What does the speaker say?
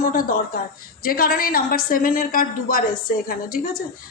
দরকার, যে কারণে এই নাম্বার 7-এর কার্ড দুবার এসছে এখানে, ঠিক আছে?